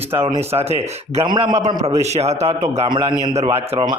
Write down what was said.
વિસ્તારોની સાથે ગામડામાં પણ પ્રવેશ્યા હતા. તો ગામડાની અંદર વાત કરવામાં